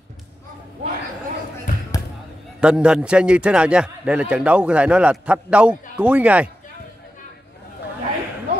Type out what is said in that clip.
Tình hình sẽ như thế nào nha. Đây là trận đấu có thể nói là thách đấu cuối ngày.